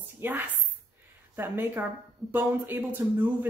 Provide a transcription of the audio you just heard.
Yes, that make our bones able to move.